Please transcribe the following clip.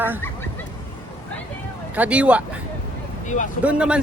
Kadiwa. Doon naman.